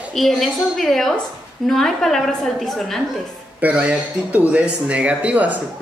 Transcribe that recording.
Y en esos videos no hay palabras altisonantes. Pero hay actitudes negativas.